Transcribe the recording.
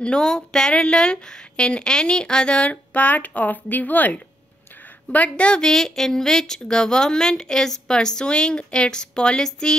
no parallel in any other part of the world. But the way in which government is pursuing its policy